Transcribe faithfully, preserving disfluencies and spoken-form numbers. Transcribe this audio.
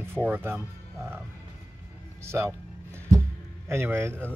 Four of them. Um, so anyway,